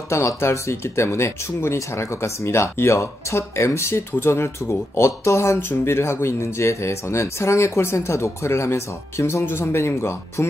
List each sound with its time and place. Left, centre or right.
0.1 s speech: left